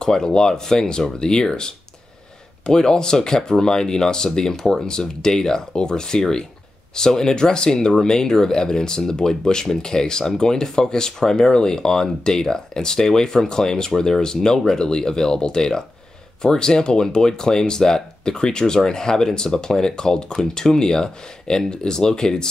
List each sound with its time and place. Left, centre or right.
0.0 s speech: left